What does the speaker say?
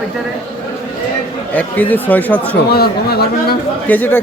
1 KG 600-700। কেজিটা।